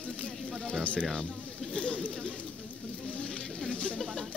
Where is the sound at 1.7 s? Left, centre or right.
Left.